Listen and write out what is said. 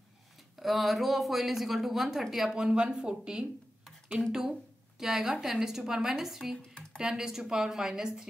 Rho of oil is equal to 130 upon 140 into क्या आएगा 10 raise to power -3, 10 raise to power -3।